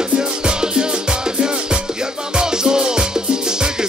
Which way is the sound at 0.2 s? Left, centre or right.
Centre.